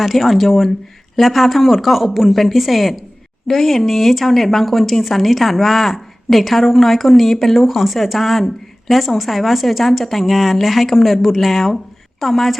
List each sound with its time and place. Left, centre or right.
0.0 s speech: centre